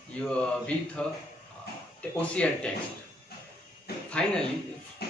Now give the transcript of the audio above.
with OCR text. Finally,